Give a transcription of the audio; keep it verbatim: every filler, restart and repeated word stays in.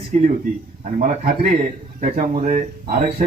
केली होती आणि मला खात्री आहे त्याच्यामध्ये आरक्षण.